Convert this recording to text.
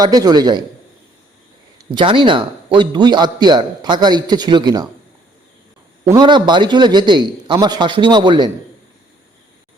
কাটে চলে যায়। জানি না ওই দুই আত্মীয়ার থাকার ইচ্ছে ছিল কি না। ওনারা বাড়ি চলে যেতেই আমার শাশুড়ি মা বললেন,